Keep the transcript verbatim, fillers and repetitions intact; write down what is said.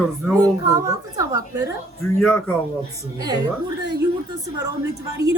Ne Bu olduğunu. kahvaltı tabakları. Dünya kahvaltısı burada var. Evet, burada yumurtası var, omleti var. Yine